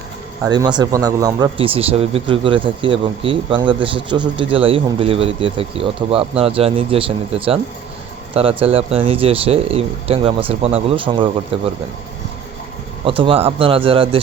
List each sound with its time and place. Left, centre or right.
0.4 s speech: centre
13.1 s speech: right